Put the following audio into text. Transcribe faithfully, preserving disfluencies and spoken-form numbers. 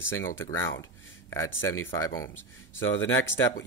Signal to ground at seventy-five ohms. So the next step